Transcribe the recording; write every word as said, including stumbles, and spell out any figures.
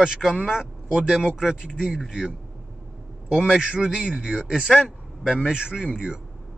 Başkanına o demokratik değil diyor. O meşru değil diyor. E sen? Ben meşruyum diyor.